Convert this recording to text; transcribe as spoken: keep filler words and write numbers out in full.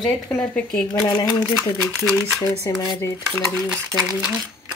Red colour पे cake बनाना है मुझे, तो देखिए इस तरह से मैं red colour use कर रही हूँ।